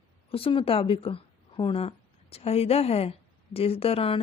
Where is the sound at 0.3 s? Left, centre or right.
Left.